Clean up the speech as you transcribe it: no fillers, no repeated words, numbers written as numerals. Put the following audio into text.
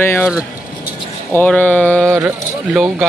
रहे हैं और लोग।